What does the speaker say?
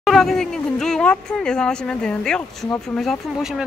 하게 생긴 근조용 하품 예상하시면 되는데요. 중하품에서 하품 보시면.